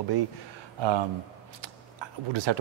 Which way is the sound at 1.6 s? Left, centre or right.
Right.